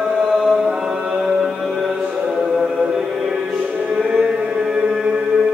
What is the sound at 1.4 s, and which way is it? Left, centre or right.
Music, centre.